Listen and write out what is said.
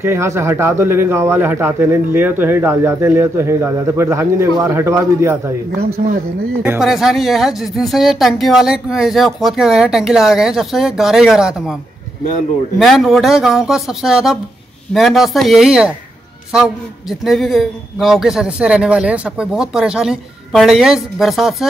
कि यहाँ से हटा दो, लेकिन गांव वाले हटाते नहीं, ले तो यहीं डाल जाते हैं, ले तो यहीं डाल जाते हैं। प्रधान जी ने एक बार हटवा भी दिया था। ये ग्राम समाज है ना, ये परेशानी ये है जिस दिन से ये टंकी वाले जो खोद के गए, टंकी लगा गए, जब से ये गारा ही गारा तमाम मेन रोड है गांव का, सबसे ज़्यादा मेन रास्ता यही है। सब जितने भी गांव के सदस्य रहने वाले हैं सबको बहुत परेशानी पड़ रही है इस बरसात से।